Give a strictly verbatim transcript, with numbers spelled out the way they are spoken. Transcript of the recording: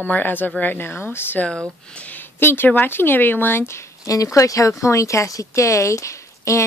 Walmart as of right now, so thanks for watching, everyone, and of course have a ponytastic day. And